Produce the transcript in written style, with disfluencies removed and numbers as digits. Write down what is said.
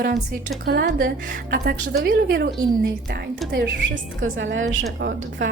Gorącej czekolady, a także do wielu, wielu innych dań. Tutaj już wszystko zależy od